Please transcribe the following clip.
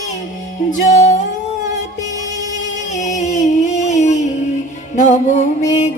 জ্যোতি নবমে।